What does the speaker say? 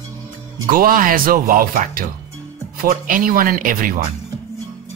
Goa has a wow factor for anyone and everyone.